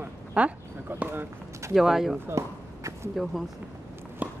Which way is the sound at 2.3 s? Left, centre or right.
Right.